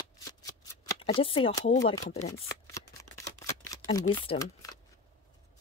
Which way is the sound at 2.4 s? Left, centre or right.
Centre.